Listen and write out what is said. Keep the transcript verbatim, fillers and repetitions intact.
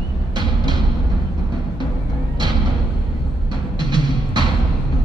(no speech)